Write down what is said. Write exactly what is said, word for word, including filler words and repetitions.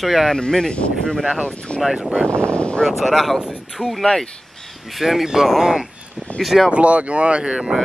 Show y'all in a minute. You feel me? That house too nice, bro. Real talk, that house is too nice. You feel me? But um, you see I'm vlogging around here, man.